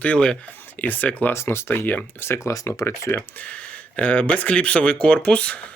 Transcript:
І все класно стає, все класно працює. Безкліпсовий корпус.